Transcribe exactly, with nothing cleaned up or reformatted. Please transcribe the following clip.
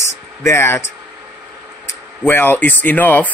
That, well, it's enough.